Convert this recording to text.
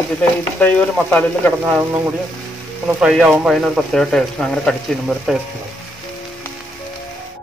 ഇതിന്റെ ഈ ഒരു മസാലയിൽ കിടന്ന അതൊന്നും കൂടി ഒന്ന് ഫ്രൈ ആകുമ്പോൾ അതിനൊരു പ്രത്യേക ടേസ്റ്റ്, അങ്ങനെ കടിച്ച് തിന്നുമ്പോൾ ഒരു ടേസ്റ്റ് ഉണ്ടാവും.